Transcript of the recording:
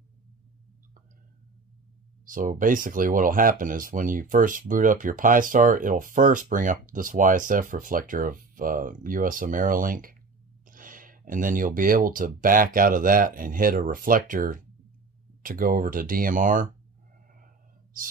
So basically what will happen is when you first boot up your Pi-Star, it'll first bring up this YSF reflector of US AmeriLink. And then you'll be able to back out of that and hit a reflector to go over to DMR.